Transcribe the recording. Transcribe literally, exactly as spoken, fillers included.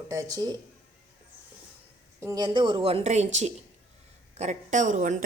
போட்டாச்சு. இங்கேருந்து ஒரு ஒன்றரை இன்ச்சு, கரெக்டாக ஒரு ஒன்றரை.